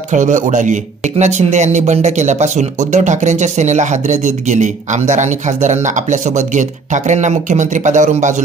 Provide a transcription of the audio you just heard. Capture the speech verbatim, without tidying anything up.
खळबळ उडाली. एकनाथ शिंदे यांनी बंड केल्यापासून उद्धव ठाकरेंच्या सेनेला हादरे देत गेले. आमदार आणि खासदारांना आपल्यासोबत घेत ठाकरेंना मुख्यमंत्री पदावरून बाजूला.